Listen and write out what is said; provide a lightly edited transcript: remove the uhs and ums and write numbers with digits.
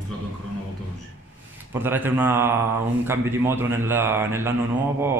Ancora una volta oggi. Porterete un cambio di modulo nell'anno nuovo?